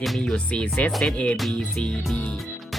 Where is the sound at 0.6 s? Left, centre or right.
Left.